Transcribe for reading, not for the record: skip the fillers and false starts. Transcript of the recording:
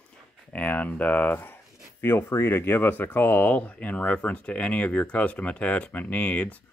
And feel free to give us a call in reference to any of your custom attachment needs.